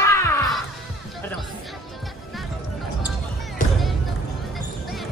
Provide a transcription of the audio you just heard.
ありがとうございます。